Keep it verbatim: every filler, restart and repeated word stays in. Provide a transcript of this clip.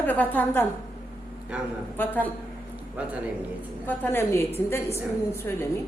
Ve vatandan, Anladım. vatan Vatan Emniyetinden. Vatan Emniyetinden ismini söylemeyeyim.